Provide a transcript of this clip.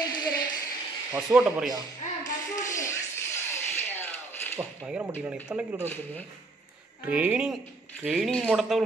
Bus ஓட்ட போறியா? பயங்கர மாட்டேங்கிறான். எத்தனை கிலோ எடுத்துருக்கேன்? ட்ரைனிங் மோடத்தான்.